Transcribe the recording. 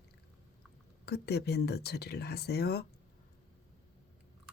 그때 밴드 처리를 하세요.